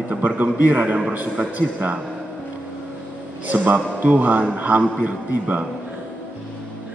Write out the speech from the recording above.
Kita bergembira dan bersukacita sebab Tuhan hampir tiba.